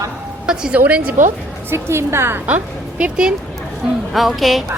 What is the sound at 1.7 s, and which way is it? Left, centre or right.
Speech, right.